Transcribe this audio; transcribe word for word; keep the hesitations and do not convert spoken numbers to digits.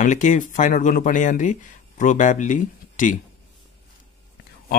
हामीले के find out गर्नुपर्ने यहाँनिर? प्रोबेबिलिटी।